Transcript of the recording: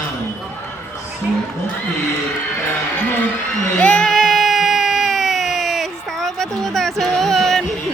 เสียงนกหวีดจะหมดเว เย้ 2 ประตูต่อ 0